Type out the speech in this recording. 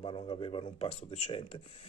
Ma non avevano un pasto decente.